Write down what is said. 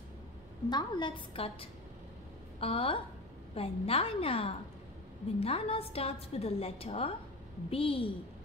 Now let's cut a banana. Banana starts with the letter B.